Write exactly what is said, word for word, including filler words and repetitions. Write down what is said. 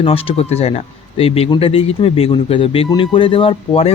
নষ্ট করতে চাই না। তো এই বেগুনটা দিয়ে কিন্তু আমি বেগুনি করে দেবো। বেগুনি করে দেওয়ার পরে।